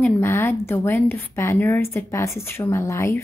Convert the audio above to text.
And mad, the wind of banners that passes through my life.